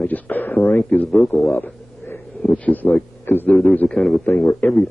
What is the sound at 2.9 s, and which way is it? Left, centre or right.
Speech, left.